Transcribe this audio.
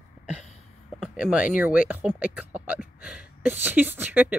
Am I in your way? Oh my god. She's trying to